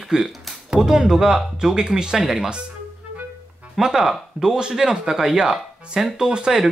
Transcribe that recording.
くく、ほとんどが上下組下になります。また、同種での戦いや戦闘スタイル。